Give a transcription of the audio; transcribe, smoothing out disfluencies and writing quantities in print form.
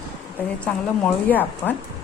तर हे चांगलं मळूया आपण.